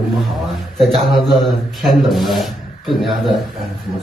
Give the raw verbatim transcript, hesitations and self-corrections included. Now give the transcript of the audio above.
不好啊，再加上这天冷了，更加的嗯怎么。